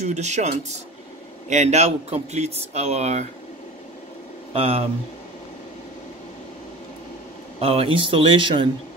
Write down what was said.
To the shunt, and that will complete our installation.